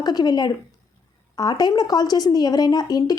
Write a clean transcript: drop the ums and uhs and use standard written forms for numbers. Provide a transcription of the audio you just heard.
పక్కకి వెళ్ళాడు. ఆ టైంలో కాల్ చేసింది ఎవరైనా ఇంటికి.